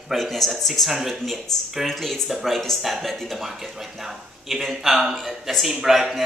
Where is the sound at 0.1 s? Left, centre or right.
Centre.